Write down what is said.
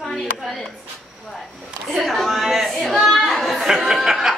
Funny, but it's what? It's not. It's not.